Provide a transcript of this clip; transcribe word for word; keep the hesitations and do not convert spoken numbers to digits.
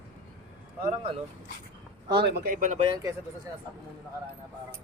Parang ano? Ano ba, magkaiba na ba yan kaysa doon sa sinasabi mo nung nakaraan na parang